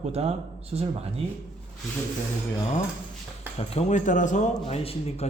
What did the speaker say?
보다 수술 많이 조절해야 되고요. 자, 경우에 따라서 line ceiling까지.